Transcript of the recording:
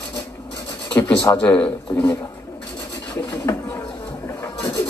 깊이 사죄드립니다.